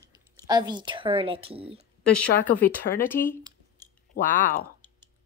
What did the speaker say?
Of eternity. The shark of eternity? Wow.